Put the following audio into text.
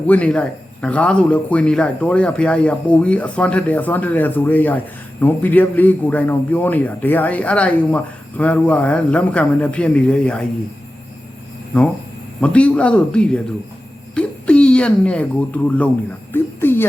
ဝစ်နေလိုက်ငကားဆိုလဲခွေနေလိုက်တောရဲကဖះကြီးကပို့ပြီးအစွမ်းထက်တယ်အစွမ်းထက်တယ်ဆိုတဲ့အရာနော် PDF လေးကိုတိုင်တော့ပြောနေတာတရားကြီးအဲ့ဒါကြီးမှခင်ဗျားတို့ကလက်မခံမနဲ့ဖြစ်နေတဲ့အရာကြီးနော်မသိဘူးလားဆိုသိတယ်သူတို့တိတိရက်နဲ့ကိုသူတို့လုံနေတာတိတိရက်။